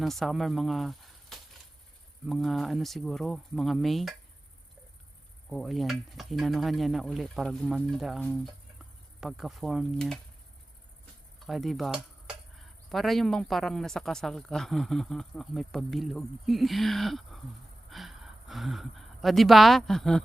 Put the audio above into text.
Ng summer, mga ano siguro, mga May. O ayan, inanuhan niya na uli para gumanda ang pagka-form niya. Ah, di ba? Para yung bang parang nasa kasal ka. May pabilog. Ah, di ba?